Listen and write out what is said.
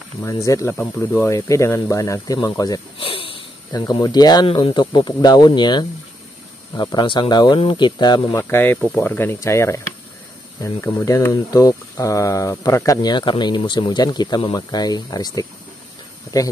Manzet 82 WP dengan bahan aktif Mancozeb. Dan kemudian untuk pupuk daunnya, perangsang daun, kita memakai pupuk organik cair ya. Dan kemudian untuk perekatnya, karena ini musim hujan, kita memakai Aristik. Oke,